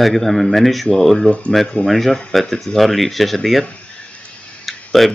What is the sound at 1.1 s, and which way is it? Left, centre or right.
Speech, left.